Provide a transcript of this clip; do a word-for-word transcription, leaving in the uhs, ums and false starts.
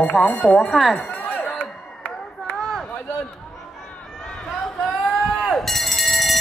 黄博翰。